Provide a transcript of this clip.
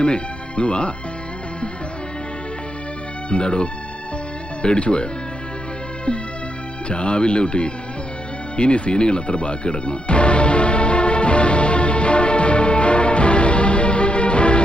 ഇങ്ങ് വാ. എന്താടോ പേടിച്ചു പോയോ? ചാവില്ല കുട്ടി, ഇനി സീനുകൾ അത്ര ബാക്കി കിടക്കണോ?